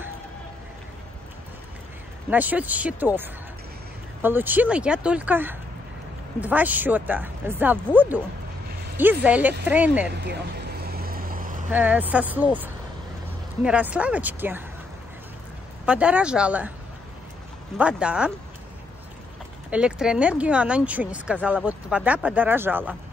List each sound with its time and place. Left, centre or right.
2.2 s speech: centre
4.2 s speech: centre
10.2 s vehicle: right
11.7 s speech: centre
13.7 s speech: centre
15.8 s speech: centre
17.7 s speech: centre
19.7 s speech: centre